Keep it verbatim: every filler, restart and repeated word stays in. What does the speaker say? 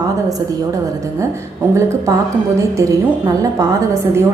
பாத வசதியோடு வருதுங்க. உங்களுக்கு பார்க்கும்போதே தெரியும், நல்ல பாத வசதியோடு.